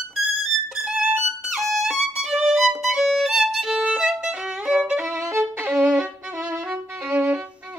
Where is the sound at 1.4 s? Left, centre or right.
Centre.